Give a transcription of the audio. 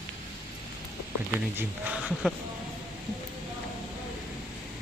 Ganda ng gym.